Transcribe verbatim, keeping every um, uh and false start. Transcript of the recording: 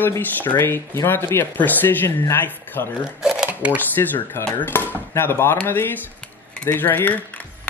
Be straight. You don't have to be a precision knife cutter or scissor cutter. Now the bottom of these, these right here,